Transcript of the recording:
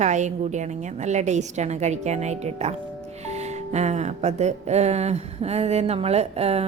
ചായയും കൂടിയാണെങ്കിൽ നല്ല ടേസ്റ്റാണ് കഴിക്കാനായിട്ട് കേട്ടോ. അപ്പം അത് നമ്മൾ.